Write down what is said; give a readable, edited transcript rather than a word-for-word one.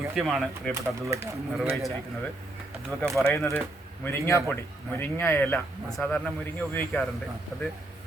കൃത്യമാണ് പ്രിയപ്പെട്ട അബ്ദുള്ളക്ക നിർവഹിച്ചിരിക്കുന്നത്. അബ്ദുള്ളക്ക പറയുന്നത് മുരിങ്ങാപ്പൊടി, മുരിങ്ങ ഇല, നമ്മൾ സാധാരണ മുരിങ്ങ ഉപയോഗിക്കാറുണ്ട്. അത്